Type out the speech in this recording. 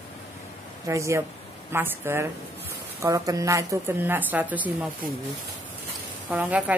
Razia masker. Kalau kena itu kena 150. Kalau enggak.